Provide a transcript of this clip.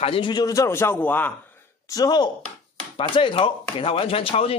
卡进去就是这种效果啊。之后把这头给它完全敲进。